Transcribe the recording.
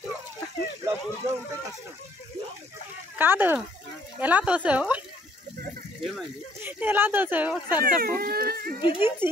ఇలా బురద ఉంటే కష్టం. కాదు, ఎలా తోసావు? ఏమైంది? ఎలా తోసావు ఒకసారి చెప్పు. బిగించి.